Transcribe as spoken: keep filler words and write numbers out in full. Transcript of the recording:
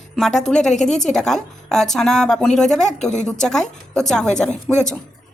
মাটা তুলে এটা রেখে দিয়েছি, এটা কাল ছানা বা পনির হয়ে যাবে, কেউ যদি দুধ চা খায় তো চা হয়ে যাবে, বুঝেছো?